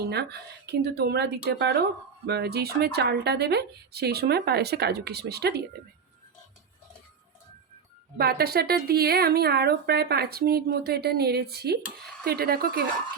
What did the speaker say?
না, কিন্তু তোমরা দিতে পারো। যেই সময় চালটা দেবে সেই সময় পায়েসে কাজু কিশমিশটা দিয়ে দেবে। বাতাসাটা দিয়ে আমি আরও প্রায় 5 মিনিট মতো এটা নেড়েছি। তো এটা দেখো।